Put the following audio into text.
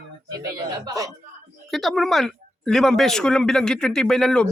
Tibay ng loob, bakit? Kita mo naman, limang beses ko lang binanggit yung tibay ng loob.